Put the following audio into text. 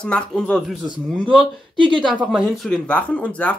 Macht unser süßes Moon Girl? Die geht einfach mal hin zu den Wachen und sagt,